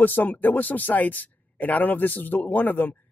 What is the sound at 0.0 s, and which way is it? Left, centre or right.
Speech, left.